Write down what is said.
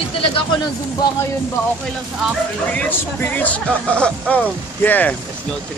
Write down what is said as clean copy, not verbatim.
Talaga ako ng Zumba ngayon ba? Okay lang sa akin. Beach, beach, oh, oh, oh. Yeah. Let's go to